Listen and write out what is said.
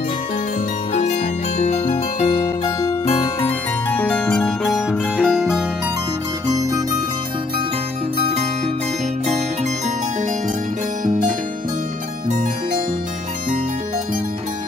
(no speech)